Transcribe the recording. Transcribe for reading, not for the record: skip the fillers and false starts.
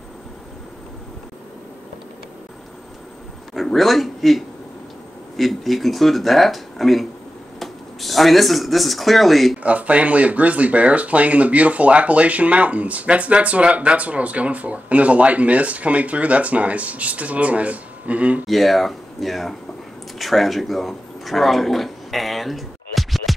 Really? He concluded that? I mean, this is clearly a family of grizzly bears playing in the beautiful Appalachian Mountains. That's what I was going for. And there's a light mist coming through. That's nice. Just a little bit. Mm-hmm. Yeah, yeah. Tragic though. Tragic. Probably. And.